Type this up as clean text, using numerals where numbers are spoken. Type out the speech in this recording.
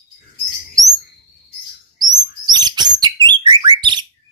(no speech)